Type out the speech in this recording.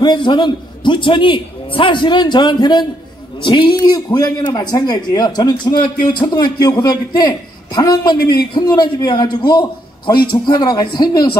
그래서 저는 부천이 사실은 저한테는 제2의 고향이나 마찬가지예요. 저는 중학교, 초등학교, 고등학교 때 방학만 되면 큰 누나 집에 와가지고 거의 조카들하고 같이 살면서.